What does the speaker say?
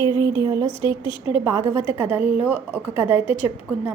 ఈ వీడియోలో శ్రీకృష్ణుడి భాగవత కథల్లో ఒక కథ అయితే చెప్పుకుందాం.